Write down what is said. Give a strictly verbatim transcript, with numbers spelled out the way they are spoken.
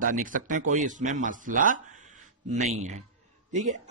लिख सकते हैं, कोई इसमें मसला नहीं है, ठीक है।